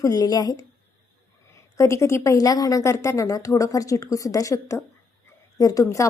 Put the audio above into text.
फुललेले आहेत. कधी कधी पहिला घाणा करताना ना थोडंफार चिटकूसुद्धा शकतं. जर तुमचा